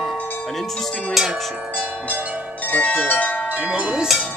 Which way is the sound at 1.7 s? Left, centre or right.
Right.